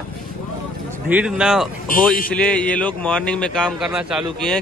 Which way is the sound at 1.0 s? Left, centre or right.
Centre.